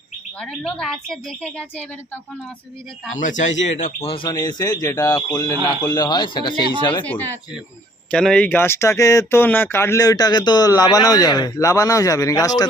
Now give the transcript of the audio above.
ঘরের লোক আছে, দেখে গেছে, এবারে তখন অসুবিধে। আমরা চাইছি এটা প্রশাসন এসে যেটা করলে না করলে হয় সেটা সেই হিসাবে করুক। কেন এই গাছটাকে তো না কাটলে ওইটাকে তো লাবানাও যাবে, লাবানাও যাবে না গাছটা।